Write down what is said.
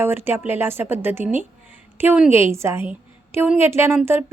त्यावरती आपल्याला अशा पद्धतीने ठेवून घ्यायचं आहे. ठेवून घेतल्यानंतर.